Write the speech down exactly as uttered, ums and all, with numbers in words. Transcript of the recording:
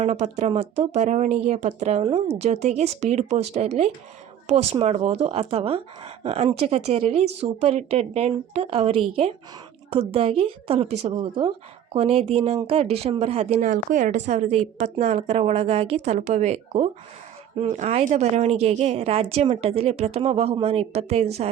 ಪತ್ರ ಮತ್ತು ಬರವಣಿಗೆಯ ಪತ್ರವನ್ನು ಜೊತೆಗೆ ಸ್ಪೀಡ್ ಪೋಸ್ಟಲ್ಲಿ ಪೋಸ್ಟ್ ಮಾಡ್ಬೋದು ಅಥವಾ ಅಂಚೆ ಕಚೇರಿಯಲ್ಲಿ ಸೂಪರಿಂಟೆಂಡೆಂಟ್ ಅವರಿಗೆ ಖುದ್ದಾಗಿ ತಲುಪಿಸಬಹುದು. ಕೊನೆಯ ದಿನಾಂಕ ಡಿಸೆಂಬರ್ ಹದಿನಾಲ್ಕು ಎರಡು ಸಾವಿರದ ಇಪ್ಪತ್ತ್ನಾಲ್ಕರ ಒಳಗಾಗಿ ತಲುಪಬೇಕು. ಆಯ್ದ ಬರವಣಿಗೆಗೆ ರಾಜ್ಯ ಮಟ್ಟದಲ್ಲಿ ಪ್ರಥಮ ಬಹುಮಾನ ಇಪ್ಪತ್ತೈದು ಸಾವಿರ.